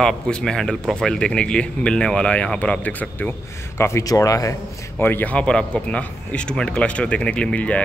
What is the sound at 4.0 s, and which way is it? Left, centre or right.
Speech, left.